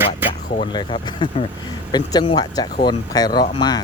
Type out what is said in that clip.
หวะจะโคนเลยครับ เป็นจังหวะจะโคนไพเราะมาก